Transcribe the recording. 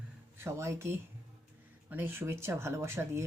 সবাইকে অনেক শুভেচ্ছা ভালোবাসা দিয়ে।